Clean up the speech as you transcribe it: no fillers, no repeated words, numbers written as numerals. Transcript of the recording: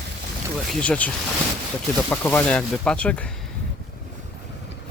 Tu jakieś rzeczy takie do pakowania jakby paczek.